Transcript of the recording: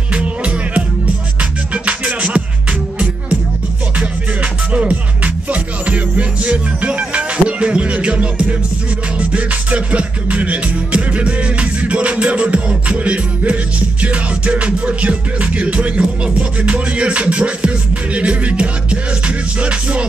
Put your shit up high. Fuck out there. Fuck out there, bitch. When I got my pimp suit on, bitch, step back a minute. Pimpin' ain't easy, but I'm never gonna quit it, bitch. Get out there and work your biscuit. Bring home my fucking money and some breakfast with it. If you got cash, bitch, let's swamp.